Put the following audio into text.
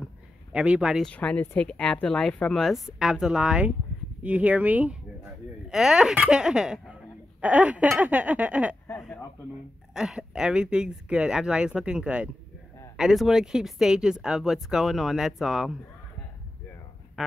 Everybody's trying to take Abdulai from us. Abdulai, you hear me? Yeah, I hear you. How are you? Good afternoon. Everything's good. Abdulai is looking good. Yeah. I just want to keep stages of what's going on. That's all. Yeah.